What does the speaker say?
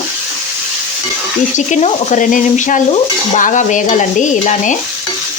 ఈ చికెను ఒక 2 నిమిషాలు బాగా వేగాలండి ఇలానే.